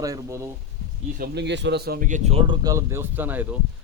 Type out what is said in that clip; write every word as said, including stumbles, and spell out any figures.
ಇರ್ಬೋದು. ಈ ಶಂಭುಲಿಂಗೇಶ್ವರ ಸ್ವಾಮಿಗೆ ಚೋಳರ ಕಾಲದ ದೇವಸ್ಥಾನ ಇದು.